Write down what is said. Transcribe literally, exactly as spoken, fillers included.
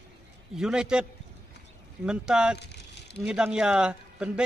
United menta ngidang ya penbe.